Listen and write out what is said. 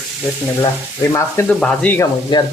বিসমিল্লাহ। এই মাছ কিন্তু ভাজি খামো।